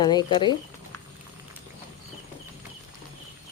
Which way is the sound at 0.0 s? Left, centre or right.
Centre.